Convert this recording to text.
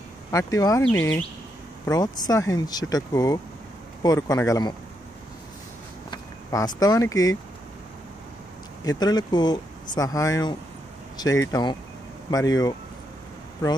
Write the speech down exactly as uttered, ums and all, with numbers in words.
అట్టి వారిని ప్రోత్సహించుటకు కోరుకొనగలము. వాస్తవానికి ఇతరులకు సహాయం చేయటం మరియు.